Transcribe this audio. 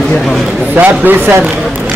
Sir, please sir.